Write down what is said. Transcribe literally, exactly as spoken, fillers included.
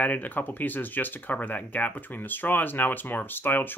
Added a couple pieces just to cover that gap between the straws. Now it's more of a style choice.